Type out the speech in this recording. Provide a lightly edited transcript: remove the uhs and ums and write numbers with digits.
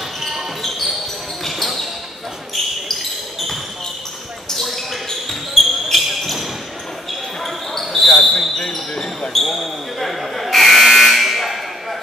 This guy seen David there. He's like, whoa, wait a minute.